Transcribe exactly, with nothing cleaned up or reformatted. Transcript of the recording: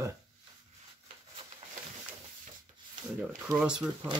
I got a crossword puzzle.